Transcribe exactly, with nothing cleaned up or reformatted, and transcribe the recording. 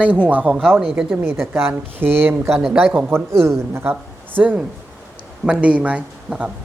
ในหัวของเขานี่ก็จะมีแต่การเคลมการอยากได้ของคนอื่นนะครับ ซึ่ง มันดีไหมนะครับ